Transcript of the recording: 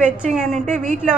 வச்சிங்கன்னுட்டு வீட்டில்.